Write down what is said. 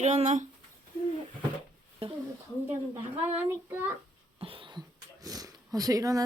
일어나. 당장 나가라니까. 어서 일어나.